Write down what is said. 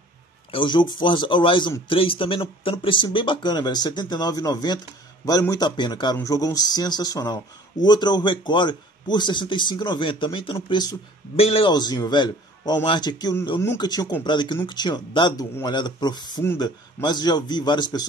É o jogo Forza Horizon 3, também tá no precinho bem bacana, velho, R$ 79,90, vale muito a pena, cara, um jogão sensacional. O outro é o ReCore por R$ 65,90, também tá no preço bem legalzinho, velho. O Walmart aqui, eu nunca tinha comprado aqui, nunca tinha dado uma olhada profunda, mas eu já vi várias pessoas.